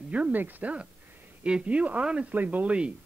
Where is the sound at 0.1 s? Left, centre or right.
Right.